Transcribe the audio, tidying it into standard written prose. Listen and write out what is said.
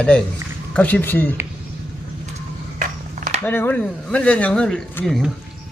ได้กับ14มันเรียนหยังอยู่นี่